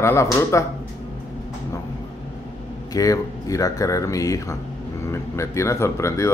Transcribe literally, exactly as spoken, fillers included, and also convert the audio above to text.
La fruta? No. ¿Qué irá a querer mi hija? Me, me tiene sorprendido.